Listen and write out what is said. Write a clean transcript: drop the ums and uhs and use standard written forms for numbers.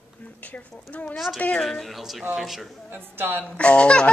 Careful. No, not there. Stick it in and I'll take a picture. It's done. Oh my.